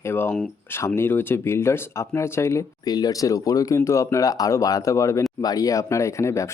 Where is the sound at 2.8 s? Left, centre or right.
Left.